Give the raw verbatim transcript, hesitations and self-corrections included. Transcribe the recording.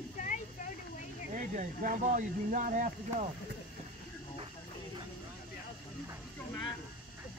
A J, ground ball, you do not have to go. Go, Matt.